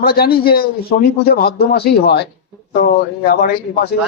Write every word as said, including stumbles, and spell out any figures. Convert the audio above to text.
আমরা জানি যে শনি পুজো ভাদ্র মাসেই হয়, তো এই আবার এই মাসে।